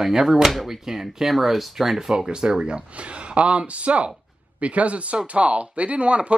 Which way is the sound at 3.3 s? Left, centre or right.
Right.